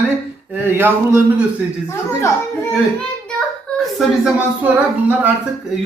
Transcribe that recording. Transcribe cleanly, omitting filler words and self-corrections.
Yavrularını göstereceğiz işte. Evet. Kısa bir zaman sonra bunlar artık.